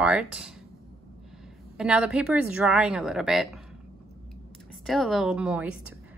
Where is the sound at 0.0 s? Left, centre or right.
Centre.